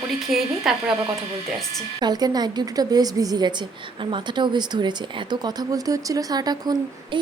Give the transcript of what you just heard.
করি খেয়ে নিই, তারপরে আবার কথা বলতে আসছি। কালকের নাইট ডিউটিটা বেশ বিজি গেছে আর মাথাটাও বেশ ধরেছে, এত কথা বলতে হচ্ছিলো সারাটাক্ষণ। এই।